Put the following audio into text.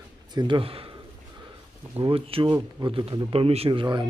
འཛིན་གྲྭ་9་པ་10་པ་བར་དུ་ད་ལྟ་པར་མི་ཤན་རག་ཡོད།